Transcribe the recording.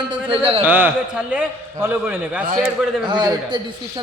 হ্যাঁ। ছাড়লে ফলো করে নেবে আর শেয়ার করে দেবে ভিডিওটা। ডিসক্রিপশন।